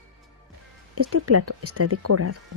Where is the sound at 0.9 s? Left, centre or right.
Right.